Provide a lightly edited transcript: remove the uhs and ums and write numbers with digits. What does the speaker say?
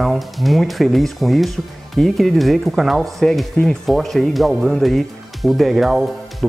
Muito feliz com isso e queria dizer que o canal segue firme e forte aí, galgando aí o degrau do